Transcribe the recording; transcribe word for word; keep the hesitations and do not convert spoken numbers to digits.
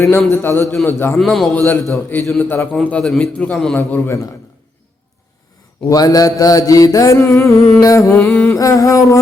পরিণাম যে তাদের জন্য জাহান্নাম অবধারিত, এই জন্য তারা কখনো তাদের মৃত্যু কামনা করবে না। ولتجدنهم.